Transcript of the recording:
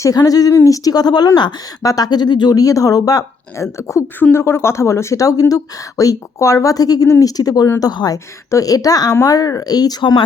সেখানে যদি তুমি মিষ্টি কথা বলো না, বা তাকে যদি জড়িয়ে ধরো বা খুব সুন্দর করে কথা বলো, সেটাও কিন্তু ওই কড়ওয়া থেকে কিন্তু মিষ্টিতে পরিণত হয়। তো এটা আমার এই 6 মাস।